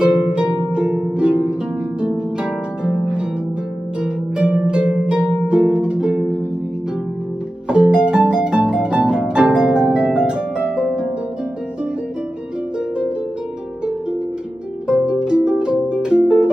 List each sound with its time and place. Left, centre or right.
0.0 s harp: right
2.8 s harp: right
4.4 s harp: right
7.6 s harp: right
14.9 s harp: right